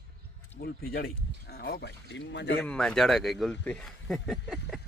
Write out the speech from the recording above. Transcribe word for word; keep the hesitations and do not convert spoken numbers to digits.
ગુલ્ફી જડી. હા હો ભાઈ, ડીમમાં જડે. ડીમમાં જડે ગઈ ગુલ્ફી.